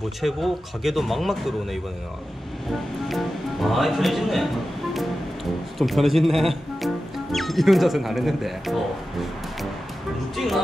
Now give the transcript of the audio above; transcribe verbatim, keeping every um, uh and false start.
뭐 최고 가게도 막막 들어오네 이번에는. 많이 편해졌네. 좀 편해졌네. 이런 자세는 안 했는데. 어. 묵직나.